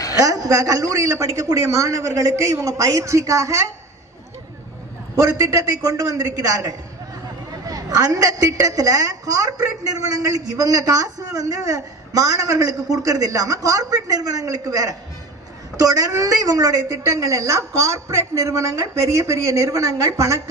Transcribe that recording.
கல்லூரியில படிக்கக்கூடிய மாணவர்களுக்கு இவங்க பயிற்சிக்காக ஒரு திட்டத்தை கொண்டு வந்திருக்கிறார்கள். அந்த திட்டத்துல கார்ப்பரேட் நிறுவனங்களுக்கு இவங்க காசு வந்து மாணவர்களுக்கு கொடுக்கறது இல்லாம கார்ப்பரேட் நிறுவனங்களுக்கு வேற தொடர்ந்து இவங்களுடைய திட்டங்கள் எல்லாம் கார்ப்பரேட் நிறுவனங்கள், பெரிய பெரிய நிறுவனங்கள், பணக்கார.